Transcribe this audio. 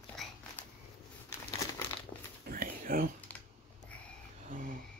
There you go.